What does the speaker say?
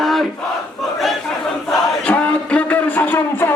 সৎ লোকের শাসন চাই।